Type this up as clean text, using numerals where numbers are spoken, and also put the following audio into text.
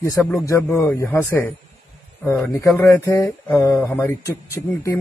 ये सब लोग जब यहाँ से निकल रहे थे, हमारी चेकिंग टीम।